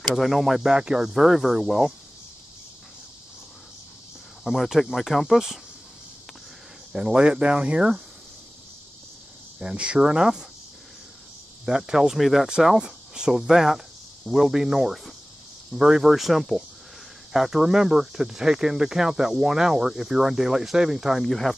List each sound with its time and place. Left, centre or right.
0.0 s speech: centre
4.5 s speech: centre
6.9 s speech: centre
9.6 s speech: centre
11.6 s speech: centre